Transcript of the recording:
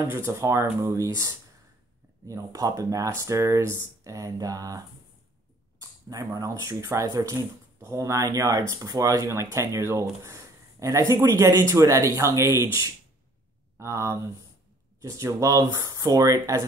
Hundreds of horror movies, you know, Puppet Masters and Nightmare on Elm Street, Friday the 13th, the whole 9 yards before I was even like 10 years old. And I think when you get into it at a young age, just your love for it as